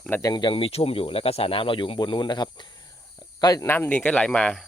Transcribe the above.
ยังมีชุ่มอยู่แล้วก็สระน้ำเราอยู่ข้างบนนู้นนะครับ ก็น้ำนี่ก็ไหลมา